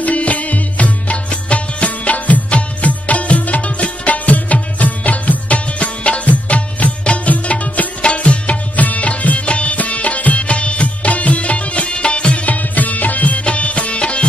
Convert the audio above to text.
(no speech)